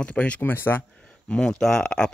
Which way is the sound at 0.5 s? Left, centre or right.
Left.